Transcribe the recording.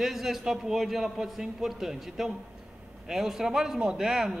Vezes a stop word ela pode ser importante. Então, os trabalhos modernos.